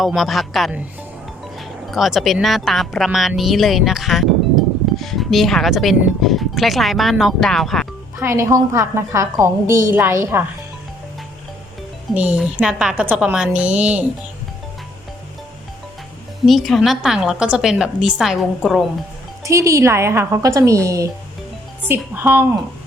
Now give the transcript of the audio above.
มาพักกัน ก็จะเป็นหน้าตาประมาณนี้เลยนะคะ นี่ค่ะก็จะเป็นคล้ายๆบ้านน็อกดาวน์ค่ะ ภายในห้องพักนะคะของดีไลท์ค่ะ นี่หน้าตาก็จะประมาณนี้ นี่ค่ะหน้าต่างเราก็จะเป็นแบบดีไซน์วงกลม ที่ดีไลท์อะค่ะเขาก็จะมี 10 ห้อง